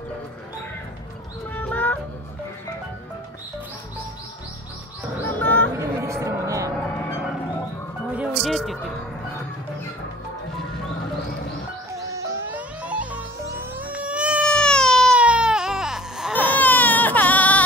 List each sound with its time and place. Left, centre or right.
1.5 s a sound: left
5.2 s bird: left
5.8 s a sound: right
6.7 s music: centre
8.4 s a sound: centre
12.0 s music: right
12.4 s music: right
13.7 s cat: right
14.5 s baby cry: centre
15.1 s baby cry: centre
16.3 s baby cry: left